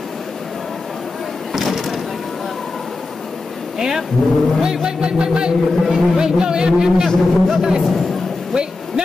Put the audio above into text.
Amp. Wait, wait, wait, wait, wait. Wait, go, amp, amp, amp. Go, guys. Wait, no.